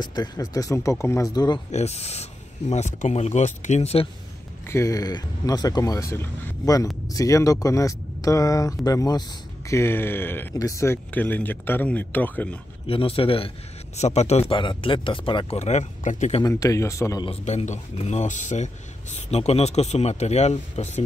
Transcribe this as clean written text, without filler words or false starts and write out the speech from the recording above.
Este es un poco más duro, es más como el Ghost 15, que no sé cómo decirlo. Bueno, siguiendo con esta, vemos que dice que le inyectaron nitrógeno. Yo no sé de zapatos para atletas, para correr. Prácticamente yo solo los vendo. No sé, no conozco su material, pues.